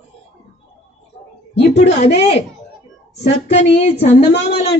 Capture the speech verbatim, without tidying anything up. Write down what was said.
ఇప్పుడు అదే చక్కని చందమామ లాంటి.